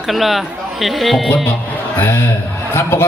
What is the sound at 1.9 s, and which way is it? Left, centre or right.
Speech, left.